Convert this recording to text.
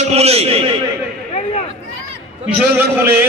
मुले, किशोर भट मुले.